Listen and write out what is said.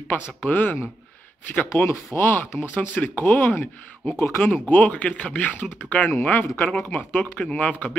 Passa pano, fica pondo foto, mostrando silicone, um colocando gol com aquele cabelo tudo que o cara não lava, o cara coloca uma touca porque não lava o cabelo.